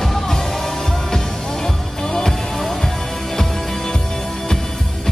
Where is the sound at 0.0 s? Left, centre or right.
Centre.